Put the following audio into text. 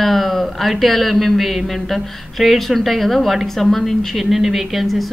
ఐటీఐలో ఏమేమి ఏమంటారు ట్రేడ్స్ ఉంటాయి కదా, వాటికి సంబంధించి ఎన్నెన్ని వేకెన్సీస్.